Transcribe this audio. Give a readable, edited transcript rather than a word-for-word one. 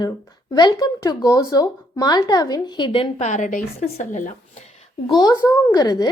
Welcome to Gozo, மால்டாவின் hidden பாரடைஸ்னு சொல்லலாம். கோசோங்கிறது